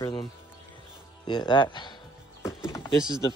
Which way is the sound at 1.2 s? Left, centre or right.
Centre.